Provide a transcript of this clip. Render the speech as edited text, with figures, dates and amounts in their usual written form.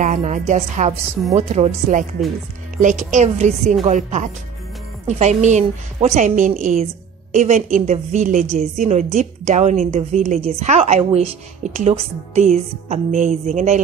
Ghana just have smooth roads like this, like every single part. What I mean is, even in the villages, you know, deep down in the villages, how I wish it looks this amazing. And I